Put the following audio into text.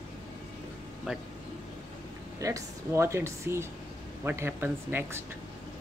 But let's watch and see what happens next.